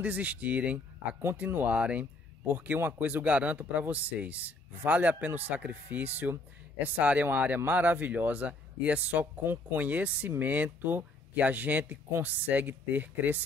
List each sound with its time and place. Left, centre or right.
0.0 s speech: right